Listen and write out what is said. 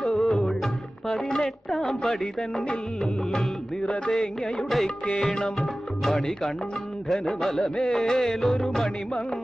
18-ാം പടി തന്നിൽ നിറതേങ്ങയുടയ്ക്കേണം. മണികണ്ഠന് മലമേലൊരു മണിമ.